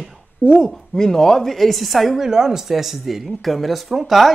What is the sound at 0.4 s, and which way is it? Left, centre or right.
Speech, left.